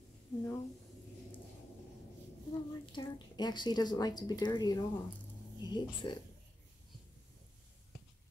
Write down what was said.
No. You don't like dirt. He actually doesn't like to be dirty at all. He hates it.